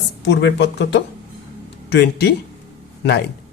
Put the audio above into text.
পূর্বের পদ কত? 29।